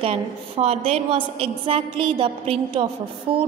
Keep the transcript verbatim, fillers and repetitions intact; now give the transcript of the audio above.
For there was exactly the print of a foot.